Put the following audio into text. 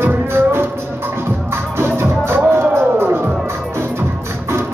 You. Oh!